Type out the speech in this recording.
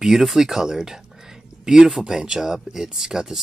Beautifully colored, beautiful paint job. It's got this